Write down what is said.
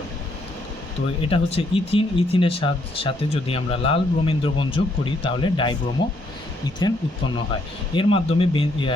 তো এটা হচ্ছে ইথিন। ইথিনের সাথে যদি আমরা লাল ব্রোমিন দ্রবণ যোগ করি তাহলে ডাইব্রোমো ইথেন উৎপন্ন হয়। এর মাধ্যমে